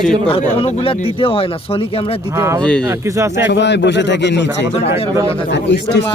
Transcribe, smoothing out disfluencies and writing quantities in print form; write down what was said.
আর কোনোগুলা দিতেও হয় না, সনি ক্যামেরা দিতে হয়। জি জি। কিছু আছে। সবাই বসে থাকে নিচে। আর স্টেজ।